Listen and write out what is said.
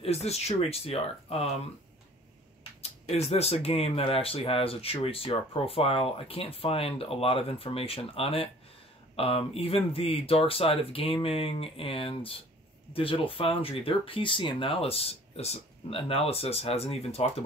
Is this true HDR? Is this a game that actually has a true HDR profile? I can't find a lot of information on it. Even the Dark Side of Gaming and Digital Foundry, their PC analysis hasn't even talked about.